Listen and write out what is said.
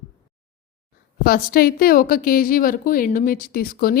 first అయితే 1 KG వరకు ఎండుమిర్చి తీసుకొని